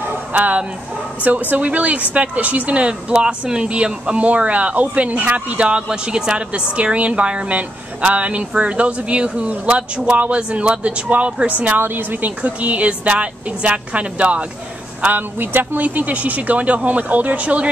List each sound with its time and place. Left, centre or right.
0.0 s a sound: right
1.2 s speech: right
11.8 s speech: right
15.3 s speech: right